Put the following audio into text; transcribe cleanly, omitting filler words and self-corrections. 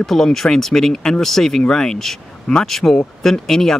Long transmitting and receiving range, much more than any other.